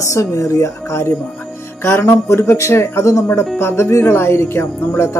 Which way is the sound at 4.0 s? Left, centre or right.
Left.